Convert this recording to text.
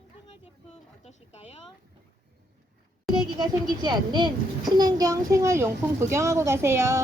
생활 제품 어떠실까요? 쓰레기가 생기지 않는 친환경 생활용품 구경하고 가세요.